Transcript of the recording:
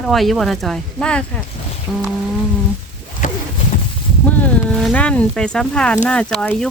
อ้อยอยู่บ่นะจอย มาค่ะ อืม มื้อนั่นไปสัมภาษณ์หน้าจอยอยู่